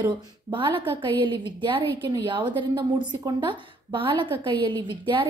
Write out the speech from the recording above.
ಬಾಲಕ ಕೈಯಲ್ಲಿ ವಿದ್ಯಾರೇಖೆಯನ್ನು ಯಾವುದರಿಂದ ಮೂಡಿಸಿಕೊಂಡ? ಬಾಲಕ ಕೈಯಲ್ಲಿ ವಿದ್ಯಾರೇಖೆ.